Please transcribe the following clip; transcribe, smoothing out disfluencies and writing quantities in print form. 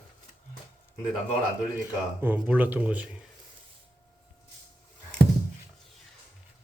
근데 난방을 안 돌리니까. 어, 몰랐던 거지.